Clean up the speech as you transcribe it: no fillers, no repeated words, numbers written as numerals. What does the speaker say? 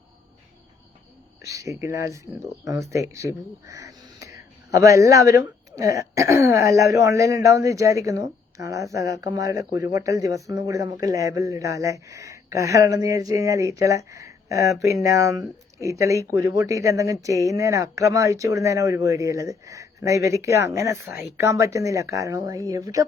ഷിഗ്ന സിന്ധു നമസ്തേ. ഷിബു. അപ്പോൾ എല്ലാവരും ഓൺലൈനിൽ ഉണ്ടാവുമെന്ന് വിചാരിക്കുന്നു. നാളെ സഖാക്കന്മാരുടെ കുരുപൊട്ടൽ ദിവസം കൂടി നമുക്ക് ലേബലിൽ ഇടാം അല്ലേ? കാരണം എന്ന് വിചാരിച്ചു കഴിഞ്ഞാൽ ഈറ്റളെ പിന്നെ ഈറ്റളെ ഈ കുരുപൊട്ടിയിട്ട് എന്തെങ്കിലും ചെയ്യുന്നതിന് അക്രമം അഴിച്ചു വിടുന്നതിനാണ് ഒരു പേടിയുള്ളത്. എന്നാൽ ഇവർക്ക് അങ്ങനെ സഹിക്കാൻ പറ്റുന്നില്ല. കാരണം എവിടെ